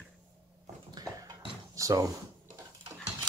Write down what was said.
So.